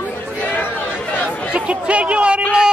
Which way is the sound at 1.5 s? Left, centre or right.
Right.